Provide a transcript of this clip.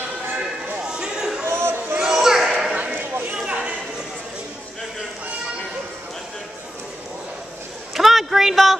Come on, Greenville.